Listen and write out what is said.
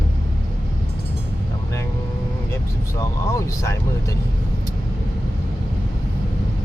ตำแหน่ง F12 เอ้าอยู่สายมือตัวนี้